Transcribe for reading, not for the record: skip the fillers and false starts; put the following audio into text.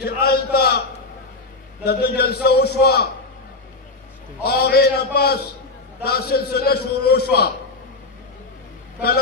چې هلته د ده جلسه وشوه او هغې نه پس دا سلسله شروع شوه. کله.